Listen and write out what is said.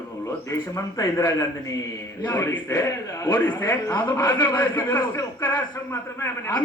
దేశమంతా ఇందిరాగాంధీని ఓడిస్తే ఆంధ్రప్రదేశ్ ఒక్క రాష్ట్రం మాత్రమే ఆమె.